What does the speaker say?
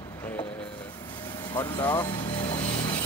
Hold da op.